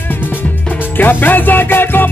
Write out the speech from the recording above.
Que a pesar que